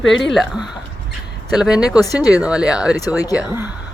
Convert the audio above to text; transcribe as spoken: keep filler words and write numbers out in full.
പേടിയില്ല. ചിലപ്പോൾ എന്നെ ക്വസ്റ്റ്യൻ ചെയ്യുന്ന പോലെയാണ് അവർ ചോദിക്കുക.